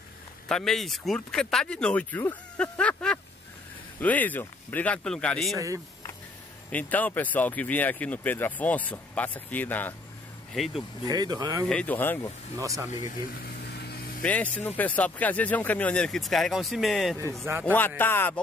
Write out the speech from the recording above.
Tá meio escuro porque tá de noite, viu? Luísio, obrigado pelo carinho. É isso aí. Então, pessoal que vier aqui no Pedro Afonso, passa aqui na Rei do Rango. Rei do Rango. Nossa amiga aqui. Pense no pessoal, porque às vezes é um caminhoneiro que descarrega um cimento, Exatamente. Uma tábua.